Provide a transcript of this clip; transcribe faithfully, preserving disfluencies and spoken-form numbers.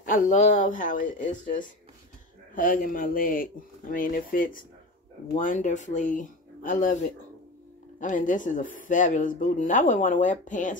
I love how it is just hugging my leg. I mean, it fits wonderfully. I love it. I mean, this is a fabulous boot, and I wouldn't want to wear pants.